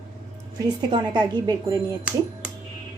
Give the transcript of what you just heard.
Fridge থেকে অনেক আগেই বের করে নিয়েছি।